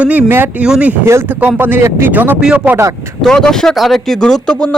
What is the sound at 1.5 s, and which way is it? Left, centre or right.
Speech, right.